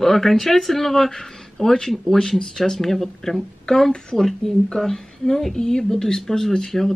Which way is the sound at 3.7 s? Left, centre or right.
Left.